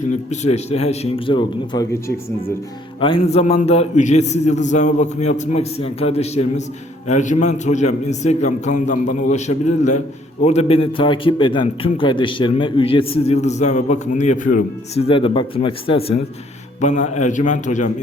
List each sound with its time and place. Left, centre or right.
0.1 s a man's voice: left
3.0 s a man's voice: left